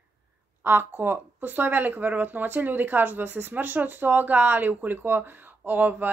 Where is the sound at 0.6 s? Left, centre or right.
Right.